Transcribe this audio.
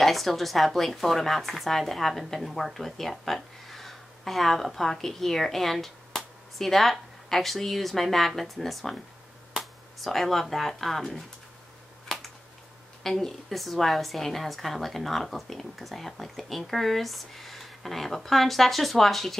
I still just have blank photomats inside that haven't been worked with yet, but I have a pocket here, and see that? I actually use my magnets in this one. So I love that. And this is why I was saying it has kind of like a nautical theme, because I have like the anchors and I have a punch. That's just washi tape.